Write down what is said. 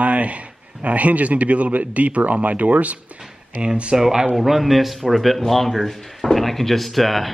My hinges need to be a little bit deeper on my doors, and so I will run this for a bit longer, and I can just